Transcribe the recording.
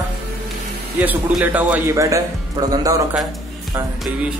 ये सुकड़ू लेटा हुआ, ये बेड है, थोड़ा गंदा हो रखा है। टीवी।